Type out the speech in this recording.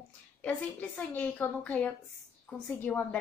Eu sempre sonhei que eu nunca ia conseguir um abraço.